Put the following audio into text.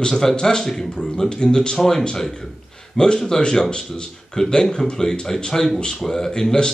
Was a fantastic improvement in the time taken. Most of those youngsters could then complete a table square in less